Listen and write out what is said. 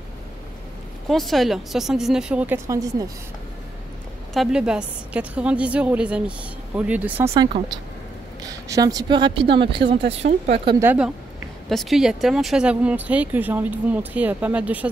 Console, 79,99 €. Table basse, 90 € les amis, au lieu de 150. Je suis un petit peu rapide dans ma présentation, pas comme d'hab, hein, parce qu'il y a tellement de choses à vous montrer que j'ai envie de vous montrer pas mal de choses.